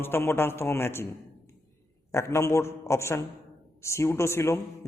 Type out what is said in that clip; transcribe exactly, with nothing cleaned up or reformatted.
স্তম্ভ ডান স্তম্ভ ম্যাচিং। এক নম্বর অপশান সিউডোসিলোম।